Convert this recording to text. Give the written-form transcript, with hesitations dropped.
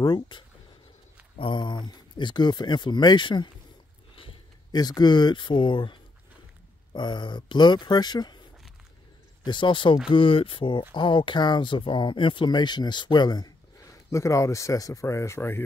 Root. It's good for inflammation. It's good for blood pressure. It's also good for all kinds of inflammation and swelling. Look at all this sassafras right here.